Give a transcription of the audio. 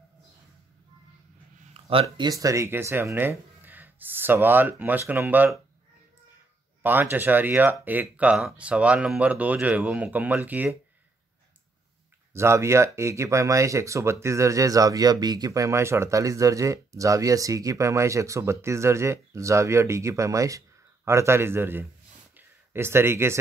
और इस तरीके से हमने सवाल मश्क नंबर 5.1 का सवाल नंबर 2 जो है वो मुकम्मल किए। जाविया ए की पैमाइश 132 दर्जे, जाविया बी की पैमाइश 48 दर्जे, जाविया सी की पैमाइश 132 दर्जे, जाविया डी की पैमाइश 48 दर्जे। इस तरीके से।